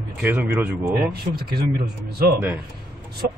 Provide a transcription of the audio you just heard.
계속 밀어주고. 네, shift 계속 밀어주면서 네.